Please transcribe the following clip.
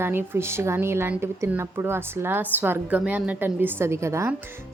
కానీ ఫిష్ కానీ ఇలాంటివి తిన్నప్పుడు అసలు స్వర్గమే అన్నట్టు అనిపిస్తుంది కదా.